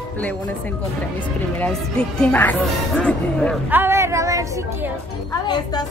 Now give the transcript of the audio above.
Plebones, encontré a mis primeras víctimas. A ver, si quiero. A ver. Estás